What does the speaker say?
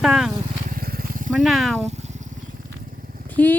ต่าง มะนาว ที่